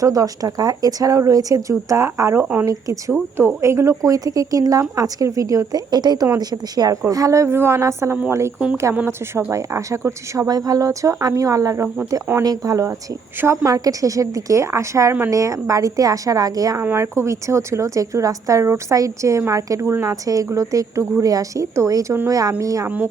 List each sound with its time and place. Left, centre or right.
0.0 s speech: right
2.1 s speech: right
2.6 s a woman's voice: right
3.1 s speech: right
5.9 s a woman's voice: right
6.3 s a woman's voice: right
7.1 s a woman's voice: right
8.5 s speech: centre
9.5 s a woman's voice: right
10.4 s a woman's voice: right
13.4 s speech: right
13.7 s a woman's voice: right
16.8 s a woman's voice: right